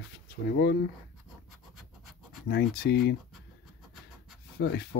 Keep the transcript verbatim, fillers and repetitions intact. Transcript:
twenty-one, nineteen, thirty-four.